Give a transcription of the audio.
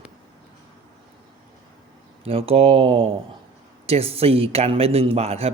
แล้วก็74กันไป1 บาทครับ